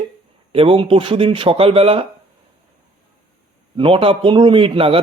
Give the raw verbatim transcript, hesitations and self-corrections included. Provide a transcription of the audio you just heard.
এবং পরশুদিন সকালবেলা নটা পনেরো মিনিট নাগাদ।